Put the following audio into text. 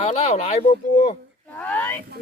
าวเล่าหลายบ่ปู